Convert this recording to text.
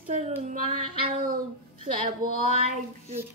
مع.